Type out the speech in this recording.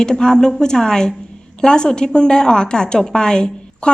มิตรภาพลูกผู้ชาย ล่าสุดที่เพิ่งได้ออกอากาศจบไป